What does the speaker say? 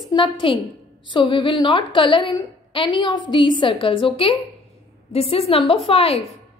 Nothing. So we will not color in any of these circles, okay? This is number 5.